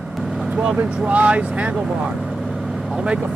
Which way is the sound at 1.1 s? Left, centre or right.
Right.